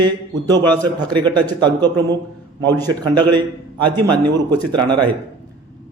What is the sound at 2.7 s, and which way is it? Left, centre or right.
Speech, centre.